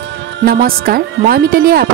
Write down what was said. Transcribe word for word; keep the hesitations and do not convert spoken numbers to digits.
নমস্কাৰ, মই মিতালীয়ে।